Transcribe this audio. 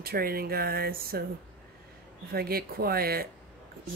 Training, guys, so if I get quiet,